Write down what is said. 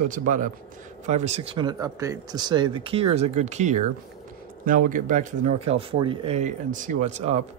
So it's about a 5 or 6 minute update to say the keyer is a good keyer. Now we'll get back to the NorCal 40A and see what's up.